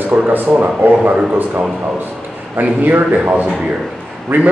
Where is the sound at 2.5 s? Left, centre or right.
Right.